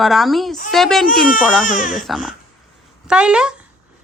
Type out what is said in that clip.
আর আমি 17 পড়া হয়ে গেছে আমার। তাইলে।